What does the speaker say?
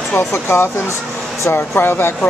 12-foot coffins. It's our Cryovac Pro